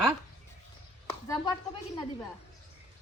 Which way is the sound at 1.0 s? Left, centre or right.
Centre.